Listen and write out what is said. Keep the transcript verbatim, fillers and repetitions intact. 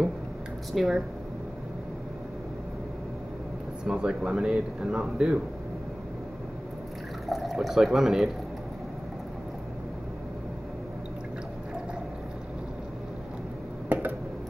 It's newer. It smells like lemonade and Mountain Dew. Looks like lemonade.